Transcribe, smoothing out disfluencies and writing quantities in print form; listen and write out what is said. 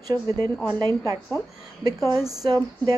Within online platform, because there.